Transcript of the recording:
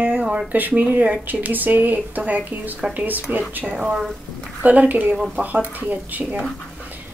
और Kashmiri red chilli से एक तो है कि उसका टेस्ट भी अच्छा है और कलर के लिए वो बहुत ही अच्छी है।